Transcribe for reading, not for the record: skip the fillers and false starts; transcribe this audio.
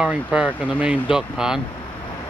Park and the main duck pond.